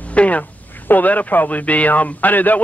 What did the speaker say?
Yeah. Well, that'll probably be, I know that.